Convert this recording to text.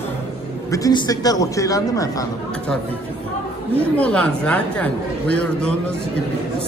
Bütün istekler okeylendi mi efendim? Tabii ki de. Mühim olan zaten buyurduğunuz gibi.